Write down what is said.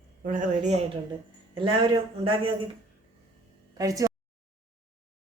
ഇവിടെ റെഡി ആയിട്ടുണ്ട്. എല്ലാവരും ഉണ്ടാക്കി നോക്കി കഴിച്ചു.